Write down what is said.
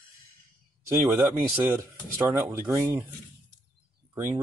So anyway, that being said, starting out with the green.